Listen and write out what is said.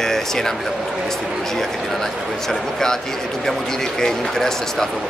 Sia in ambito appunto di vestibologia che dell'analisi potenziale evocati, e dobbiamo dire che l'interesse è stato